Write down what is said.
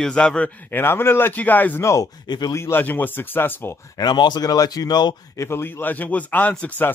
As ever, and I'm going to let you guys know if Elite Legend was successful, and I'm also going to let you know if Elite Legend was unsuccessful.